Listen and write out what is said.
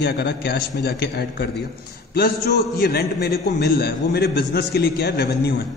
क्या करा, कैश में जाके ऐड कर दिया। प्लस जो ये रेंट मेरे को मिल रहा है वो मेरे बिजनेस के लिए क्या है, रेवेन्यू है।